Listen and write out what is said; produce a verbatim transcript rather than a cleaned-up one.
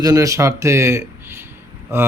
স্বার্থে।